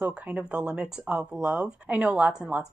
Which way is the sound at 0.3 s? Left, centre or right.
Right.